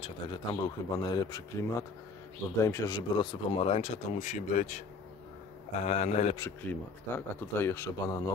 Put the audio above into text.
Także tam był chyba najlepszy klimat, bo wydaje mi się, że żeby rosły pomarańcze, to musi być najlepszy klimat, tak? A tutaj jeszcze bananowe.